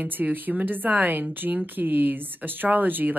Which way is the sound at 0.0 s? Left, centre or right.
Right.